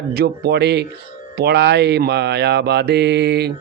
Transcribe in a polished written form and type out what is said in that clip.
পড়ে পড়ায় মায়াবাদে।